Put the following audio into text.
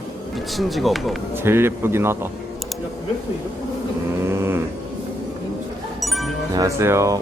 미친 직업. 제일 예쁘긴 하다. 안녕하세요.